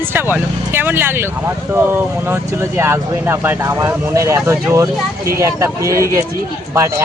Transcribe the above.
বলো, কেমন লাগলো? আমার তো মনে হচ্ছিল যে আসবেই না, বাট আমার মনের এত জোর, ঠিক একটা পেয়েই গেছি, বাট।